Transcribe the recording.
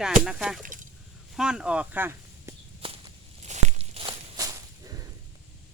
การนะคะ ห้อนออกค่ะ